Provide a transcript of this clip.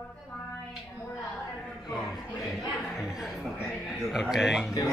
Ok.